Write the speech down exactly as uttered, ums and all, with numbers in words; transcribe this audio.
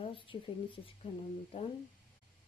Chief Sesi kanalından.